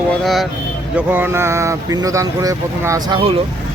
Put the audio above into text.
যখন পিণ্ডদান করে প্রথমে আসা হলো।